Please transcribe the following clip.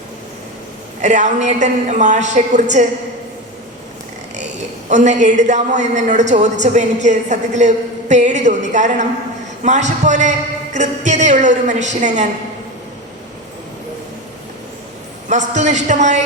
രാവുണ്ണിയേട്ടൻ മാഷെക്കുറിച്ച് ഒന്ന് എഴുതാമോ എന്ന് എന്നോട് ചോദിച്ചപ്പോൾ എനിക്ക് സത്യത്തിൽ പേടി തോന്നി. കാരണം മാഷെപ്പോലെ കൃത്യതയുള്ള ഒരു മനുഷ്യനെ ഞാൻ വസ്തുനിഷ്ഠമായി.